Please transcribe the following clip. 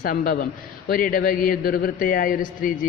സംഭവം. ഒരിടവകയിൽ ദുർവൃത്തയായ ഒരു സ്ത്രീ.